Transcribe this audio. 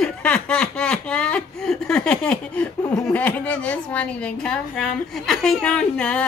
Where did this one even come from? I don't know.